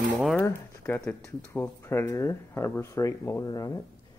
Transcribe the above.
More, it's got the 212 Predator Harbor Freight motor on it.